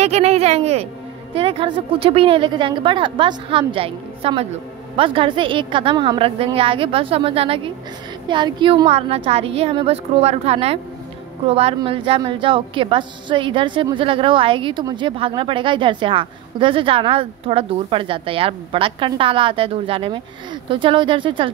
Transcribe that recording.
लेके नहीं जाएंगे, तेरे घर से कुछ भी नहीं लेके जाएंगे, बट बस हम जाएंगे, समझ लो। बस घर से एक कदम हम रख देंगे आगे, बस समझ जाना कि यार क्यों मारना चाह रही है। हमें बस क्रोबार उठाना है, क्रोबार मिल जा मिल जा, ओके। बस इधर से मुझे लग रहा है वो आएगी तो मुझे भागना पड़ेगा इधर से। हाँ उधर से जाना थोड़ा दूर पड़ जाता है यार, बड़ा कंटाला आता है दूर जाने में। तो चलो इधर से चल।